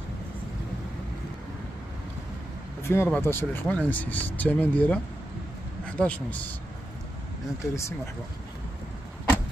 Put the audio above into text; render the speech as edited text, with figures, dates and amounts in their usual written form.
2014 الاخوان، 1.6، الثمن ديالها 11 ونص. Intéressé مرحبا.